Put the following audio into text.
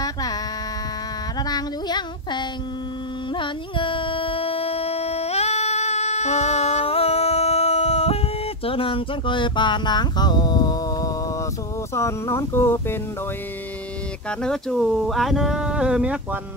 Lả đang dú ꞌhiếng pheng ꞌnọ ꞌnhính ơi. Ôi, ꞌchớ ꞌnặn chắng ꞌcoi păn đang khảu su son ꞌnón ꞌcú pên đôi căn ꞌnớ ꞌchu ái ꞌnớ ꞌmía khuôn